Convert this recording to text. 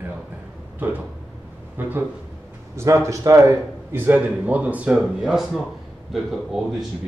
L, M. To je to. Dakle, znate šta je izvedeni model, sve vam je jasno. Dakle, ovde će biti